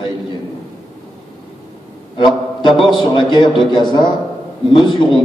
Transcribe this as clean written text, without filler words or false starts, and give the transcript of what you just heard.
Israélienne. Alors, d'abord sur la guerre de Gaza, mesurons.